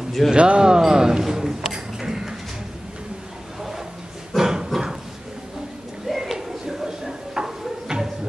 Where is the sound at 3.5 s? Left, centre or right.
Centre.